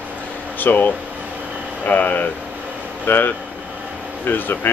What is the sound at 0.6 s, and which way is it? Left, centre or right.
Speech, left.